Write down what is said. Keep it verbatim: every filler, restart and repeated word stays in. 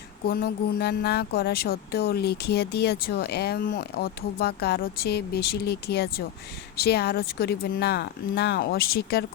কোন গুনাহ না করা সত্ত্বেও লিখিয়া দিয়াছ অথবা কারো চেয়ে বেশী লিখিয়াছ? সে আরজ করিবে, না, না, অস্বীকার।